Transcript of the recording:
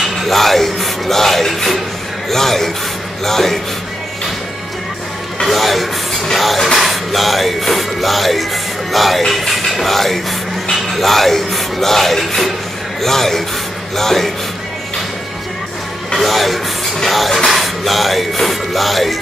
Life, life, life, life. Life, life, life, life, life, life, life, life, life, life. Life, life, life, life.